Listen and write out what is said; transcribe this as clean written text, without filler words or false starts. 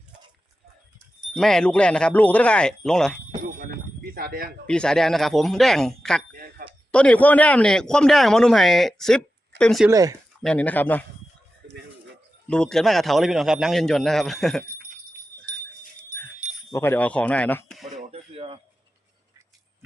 แม่ลูกแรกนะครับ ลูกตัวได้ลงเหรอ ลูกอันนั้นปีศาจแดง ปีสายแดงนะครับ ผมแดงคัก แดงครับ ตัวนี้ความแดงนี่ความแดงหมอหนุ่มให้10เต็ม10เลย แม่นี่นะครับเนาะ เป็นแม่ลูกครับ ดูเกิดมากกับเถาเลยพี่น้องครับนั่งยนต์ๆนะครับ บ่ค่อยได้ออกของหน่อยเนาะ บ่ได้ออกจากเรือ